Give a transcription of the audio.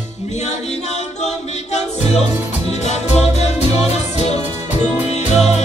Mi aguinaldo, mi canción, milagro de mi oración, tú y yo.